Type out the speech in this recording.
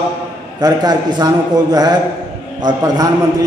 कर कर किसानों को जो है और प्रधानमंत्री।